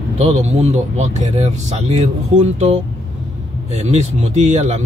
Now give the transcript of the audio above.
Todo el mundo va a querer salir junto el mismo día, la